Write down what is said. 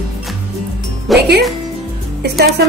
देखिए इस तरह से।